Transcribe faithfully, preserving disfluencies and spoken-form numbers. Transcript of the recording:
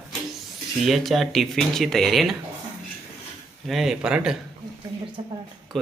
सियाच्या टिफिनची तयारी आहे ना? ए पराठा. कोथिंबीरचा पराठा.